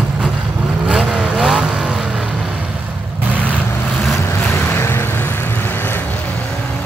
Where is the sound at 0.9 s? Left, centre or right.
Centre.